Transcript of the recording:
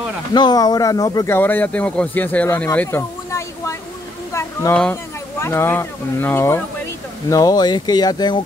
No, ahora no, porque ahora ya tengo conciencia de los animalitos. Una igual, un garrobo. No, no, no. No, es que ya tengo